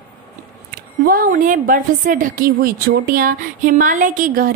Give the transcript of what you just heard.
वह उन्हें बर्फ से ढकी हुई चोटियां, हिमालय की गहरी।